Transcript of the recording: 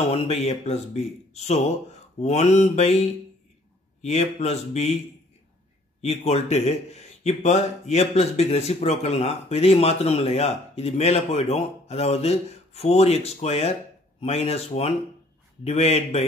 1 by a plus b. So 1 by a plus b equal to, இப்போ ஏ plus பிக்கு ரெசிப்ரோக்கல்னா இப்போ இதையும் மாற்றணும் இல்லையா? இது மேலே போயிடும். அதாவது 4x square minus 1 divide by.